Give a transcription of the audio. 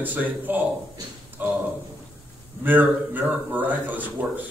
St. Paul, miraculous works.